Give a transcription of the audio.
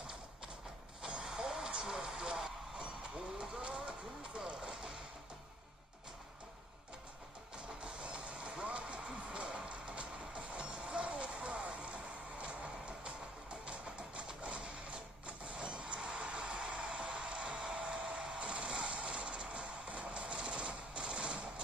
Ultra frag. Order confirmed. Frag confirmed. Double frag.